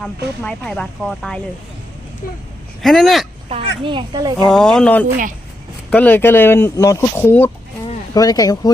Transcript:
ทำปุ๊บไม้ไผ่บาดคอตายเลย แค่นั้นน่ะ ตายนี่ไงก็เลย อ๋อนอน ไง ก็เลยมันนอนคุดคูด อ่า ก็ไม่ได้แก่งคุด